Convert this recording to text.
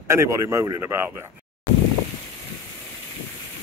Anybody moaning about that?